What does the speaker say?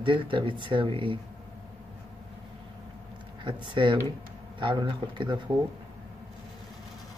دلتا بتساوي إيه؟ هتساوي، تعالوا ناخد كده فوق.